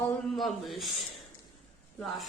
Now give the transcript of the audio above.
Almamışlar.